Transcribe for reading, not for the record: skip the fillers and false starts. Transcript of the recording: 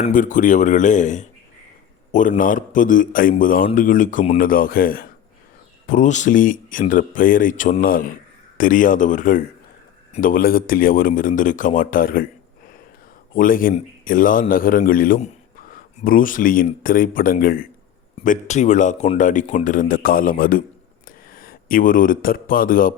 அன்பிற்குரியவர்களே, ஒரு 40-50 ஆண்டுகளுக்கு முன்னதாக புரூஸ்லி என்ற பெயரை சொன்னால் தெரியாதவர்கள் இந்த உலகத்தில் எவரும் இருந்திருக்க மாட்டார்கள். உலகின் எல்லா நகரங்களிலும் புரூஸ்லியின் திரைப்படங்கள் வெற்றி விழா கொண்டாடி கொண்டிருந்த காலம் அது. இவர் ஒரு தற்பாதுகாப்பு.